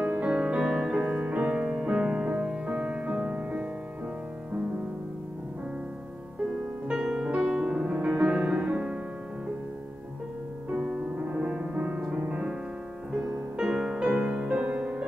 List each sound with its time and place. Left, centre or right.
0.0 s music: right
0.7 s music: centre
6.9 s music: centre
10.7 s music: centre
14.0 s music: right